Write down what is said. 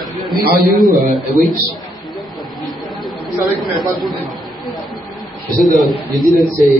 Are you a witch? Vous savez que vous n'avez pas tout dit. You said that you didn't say.